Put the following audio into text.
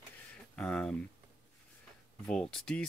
Volts DC.